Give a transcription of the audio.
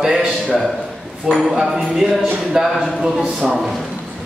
Pesca foi a primeira atividade de produção.